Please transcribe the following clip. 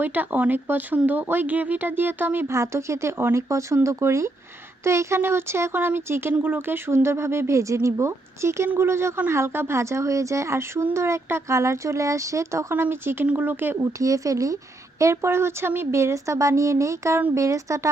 ওইটা অনেক পছন্দ। ওই গ্রেভিটা দিয়ে তো আমি ভাতও খেতে অনেক পছন্দ করি। তো এখানে হচ্ছে এখন আমি চিকেনগুলোকে সুন্দরভাবে ভেজে নিব। চিকেনগুলো যখন হালকা ভাজা হয়ে যায় আর সুন্দর একটা কালার চলে আসে, তখন আমি চিকেনগুলোকে উঠিয়ে ফেলি। এরপরে হচ্ছে আমি বেরেস্তা বানিয়ে নেই, কারণ বেরেস্তাটা